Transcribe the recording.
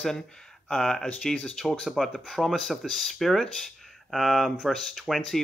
As Jesus talks about the promise of the Spirit, verse 20.